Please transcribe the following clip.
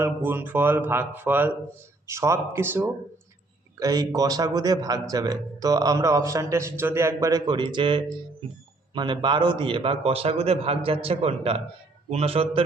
গুণফল, ভাগফল সব কিছু এই গসাগু দিয়ে ভাগ যাবে। তো আমরা অপশান টেস্ট যদি একবারে করি যে মানে 12 দিয়ে বা গসাগু দিয়ে ভাগ যাচ্ছে কোনটা, 69।